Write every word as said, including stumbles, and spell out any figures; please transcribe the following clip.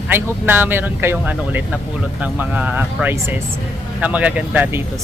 I hope na meron kayong ano ulit na pulot ng mga prices na magaganda dito.